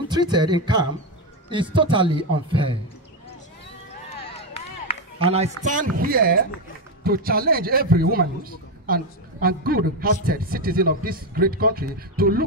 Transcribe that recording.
Treated in camp is totally unfair. And I stand here to challenge every woman and good-hearted citizen of this great country to look.